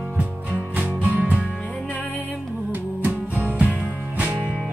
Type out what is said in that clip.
When I am old.